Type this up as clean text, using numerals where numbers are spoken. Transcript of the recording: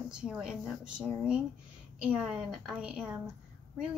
To end up sharing, and I am really